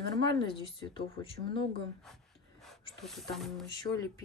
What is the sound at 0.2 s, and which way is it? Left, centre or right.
Speech, centre.